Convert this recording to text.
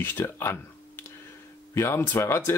An. Wir haben zwei Radsätze.